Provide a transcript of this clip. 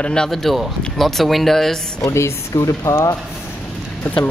Got another door. Lots of windows, all these scooter parts. Got some